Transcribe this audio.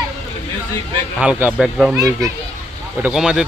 হালকা background music, ওইটা কমাই দিতে।